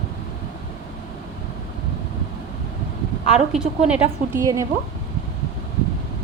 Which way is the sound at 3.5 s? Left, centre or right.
Centre.